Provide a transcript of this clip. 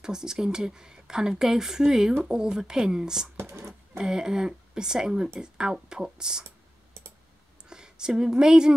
It's going to kind of go through all the pins, and then we're setting them as outputs. So we've made a